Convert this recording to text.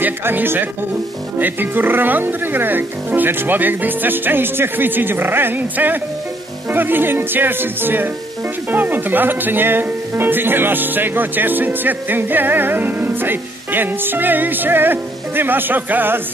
Wiekami rzekł Epikur mądry Grek, że człowiek, gdy chce szczęście chwycić w ręce, powinien cieszyć się, czy powód ma, czy nie. Gdy nie masz czego cieszyć się, tym więcej, więc śmiej się, gdy masz okazję.